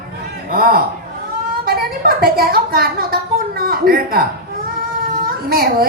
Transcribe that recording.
อ๋อ อ๋อ บ่าเดี่ยวนี้เปิ้นไปใจ๋โอกาสเนาะ ตังปุ้นเนาะ เอ๊ะกะ อ๋อ อีแม่เหย